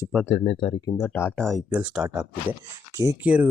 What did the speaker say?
22ನೇ ತಾರೀಕಿಂದ Tata IPL start ಆಗ್ತಿದೆ. KKR.